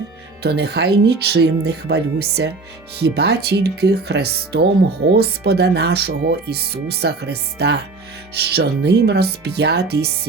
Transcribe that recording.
То нехай нічим не хвалюся, хіба тільки хрестом Господа нашого Ісуса Христа, що ним розп'ятий.